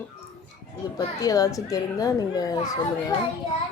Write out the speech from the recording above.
இதை பற்றி ஏதாச்சும் தெரிஞ்சால் நீங்கள் சொல்லுங்கள்.